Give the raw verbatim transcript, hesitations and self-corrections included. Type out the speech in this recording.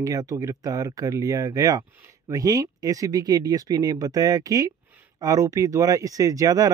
हाथों गिरफ्तार कर लिया गया। वहीं एसीबी के डीएसपी ने बताया कि आरोपी द्वारा इससे ज़्यादा।